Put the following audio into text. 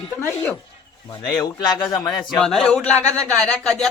તો નહીં ગયો. મને એવું જ લાગે છે, મને શક મને એવું જ લાગે છે કે આર્યા કદ્યા.